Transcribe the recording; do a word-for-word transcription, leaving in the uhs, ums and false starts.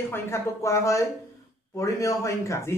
সংখ্যাটোক কোৱা হয় পৰিমেয় সংখ্যা।